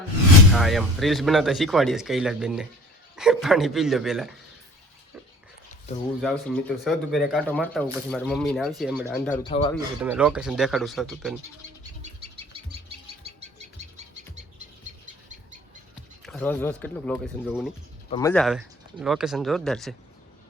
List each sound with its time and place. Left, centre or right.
0.5 s speech: centre
6.2 s speech: centre
9.3 s speech: centre
10.0 s speech: centre
16.2 s speech: centre